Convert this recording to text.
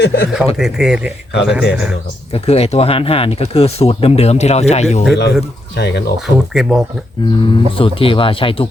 เขาเท่ๆเนี่ย ข้าวแท้ๆเลยเนาะครับ ก็คือไอตัวหารห้านี่ก็คือสูตรเดิมๆที่เราใช้อยู่ เราใช้กันออก สูตรแกบอกนะ อืมสูตรที่ว่าใช้ทุก